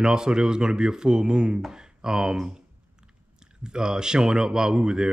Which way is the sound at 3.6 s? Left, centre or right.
Centre.